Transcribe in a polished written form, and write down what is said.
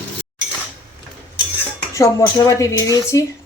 সব মশলাপাতি দিয়ে দিয়েছি।